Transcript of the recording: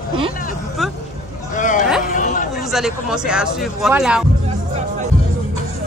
Peu. Hein? Vous allez commencer à suivre. Voilà.